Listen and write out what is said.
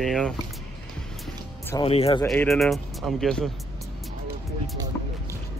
Tony hasn't ate in them, I'm guessing.